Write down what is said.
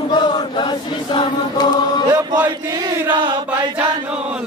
पैतिर बाइजानो।